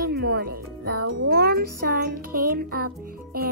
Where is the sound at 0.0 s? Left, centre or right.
Right.